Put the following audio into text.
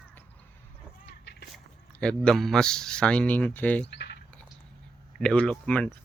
એકદમ મસ્ત શાઇનિંગ છે, ડેવલપમેન્ટ.